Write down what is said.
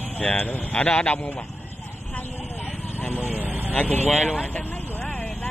Dạ đúng rồi. Ở đó ở đông không bà? 20 người. 20 người. Ở cùng quê luôn hả? Mấy bữa rồi.